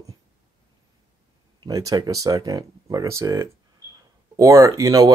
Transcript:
May take a second, like I said. Or you know what?